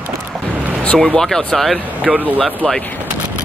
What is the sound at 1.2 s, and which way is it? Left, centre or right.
Speech, centre.